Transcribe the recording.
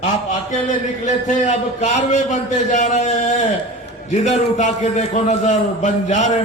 आप अकेले निकले थे, अब कारवे बनते जा रहे हैं। जिधर उठा के देखो नजर, बंजारे।